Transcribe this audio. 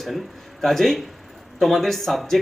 কাজেই তোমাদের সাবজেক্ট।